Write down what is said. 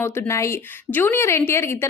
అవుతున్నాయి. జూనియర్ ఎన్టీఆర్ ఇతర